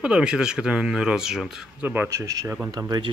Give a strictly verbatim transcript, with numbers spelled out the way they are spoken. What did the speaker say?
Podoba mi się troszkę ten rozrząd. Zobaczę jeszcze, jak on tam wejdzie.